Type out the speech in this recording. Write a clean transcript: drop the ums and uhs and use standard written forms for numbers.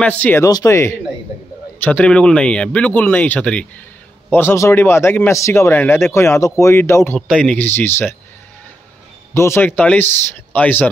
मैसी है दोस्तों, ये छतरी बिल्कुल नहीं है, बिल्कुल नहीं छतरी। और सबसे बड़ी बात है कि मैसी का ब्रांड है। देखो यहाँ तो कोई डाउट होता ही नहीं किसी चीज़ से। 241 आइसर।